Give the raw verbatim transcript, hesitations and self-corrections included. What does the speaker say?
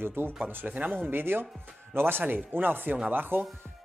YouTube, cuando seleccionamos un vídeo, nos va a salir una opción abajo.